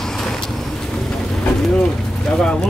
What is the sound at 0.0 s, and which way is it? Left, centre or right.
Vehicle, centre.